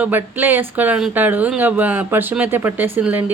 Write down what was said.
బట్టలే వేసుకోడు అంటాడు. ఇంకా వర్షం అయితే పట్టేసిందిలేండి.